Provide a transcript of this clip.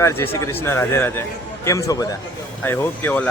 જય શ્રી કૃષ્ણ, રાધે રાધે. કેમ છો બધા? I hope કે ઓલ.